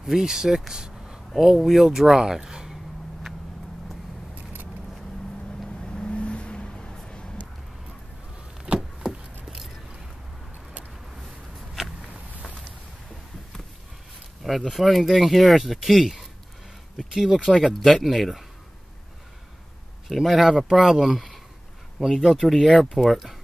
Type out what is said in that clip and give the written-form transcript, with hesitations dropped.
V6 all-wheel drive. All right, the funny thing here is the key. The key looks like a detonator. So you might have a problem when you go through the airport.